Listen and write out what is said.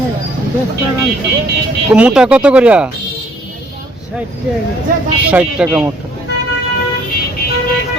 মুঠা কত করিয়া? 60 টাকা মুঠা।